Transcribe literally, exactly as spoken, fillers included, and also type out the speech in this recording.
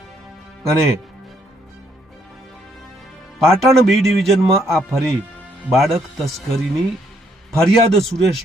અને પાટણ બી ડિવિઝનમાં આ ફરી બાળક તસ્કરીની ફરિયાદ સુરેશ.